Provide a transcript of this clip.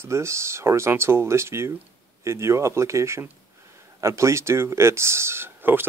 This horizontal ListView in your application, and please do. It's hosted.